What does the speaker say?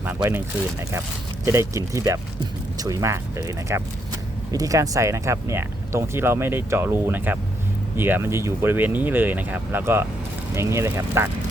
หมักไว้1คืนนะครับ จะได้กลิ่นที่แบบ ฉุยมากเลยนะครับ วิธีการใส่นะครับเนี่ยตรงที่เราไม่ได้เจาะรูนะครับ เหยื่อมันจะอยู่บริเวณนี้เลยนะครับ แล้วก็อย่างนี้เลยครับตัก